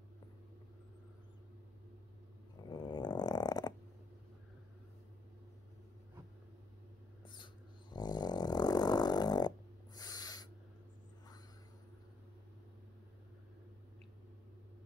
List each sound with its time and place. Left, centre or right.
2.7 s dog: centre
7.2 s a sound: centre
9.9 s owl: centre